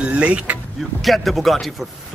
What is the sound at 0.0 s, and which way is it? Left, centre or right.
Speech, right.